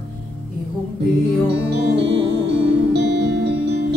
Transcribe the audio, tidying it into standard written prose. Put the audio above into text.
Hijo mío.